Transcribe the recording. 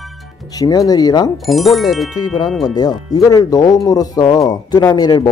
쥐며느리랑 공벌레를 투입을 하는 건데요. 이거를 넣음으로써 귀뚜라미를